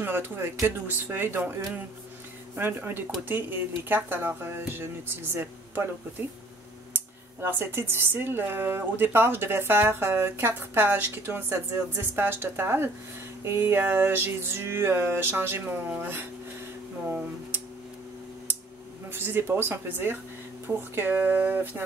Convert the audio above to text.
Je me retrouve avec que 12 feuilles, dont un des côtés et les cartes. Alors, je n'utilisais pas l'autre côté. Alors, c'était difficile. Au départ, je devais faire 4 pages qui tournent, c'est-à-dire 10 pages totales. Et j'ai dû changer mon fusil d'épaule, si on peut dire, pour que finalement,